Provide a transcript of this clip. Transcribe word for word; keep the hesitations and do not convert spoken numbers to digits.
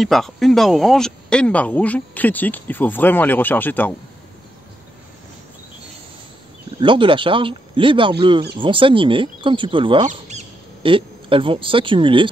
Par une barre orange et une barre rouge, critique, il faut vraiment aller recharger ta roue. Lors de la charge, les barres bleues vont s'animer, comme tu peux le voir, et elles vont s'accumuler.